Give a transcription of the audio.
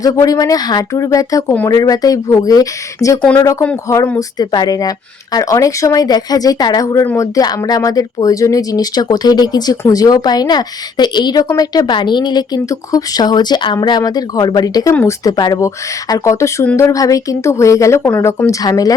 এত পরিমাণে হাঁটুর ব্যথা, কোমরের ব্যথায় ভোগে যে কোনো রকম ঘর মুছতে পারে না। আর অনেক সময় দেখা যায় তাড়াহুড়োর মধ্যে আমরা আমাদের প্রয়োজনীয় জিনিসটা কোথায় রেখেছি খুঁজেও পাই না। তাই এই রকম একটা বানিয়ে নিলে কিন্তু খুব সহজে আমরা আমাদের ঘর বাড়িটাকে মুছতে পারবো। আর কত সুন্দরভাবেই কিন্তু হয়ে গেল, কোনো রকম ঝামেলা।